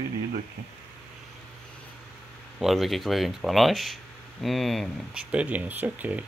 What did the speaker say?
Ferido aqui. Bora ver o que que vai vir aqui pra nós. Experiência, ok.